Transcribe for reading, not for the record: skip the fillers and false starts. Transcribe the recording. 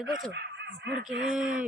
તો કે.